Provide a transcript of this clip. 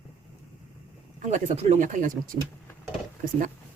한 것 같아서 불을 너무 약하게 가지고 지금 그렇습니다.